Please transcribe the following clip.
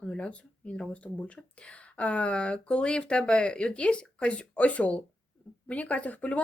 Ануляцію, мені нравится так більше. Коли в тебе от є осёл, мені кажется, по-любому.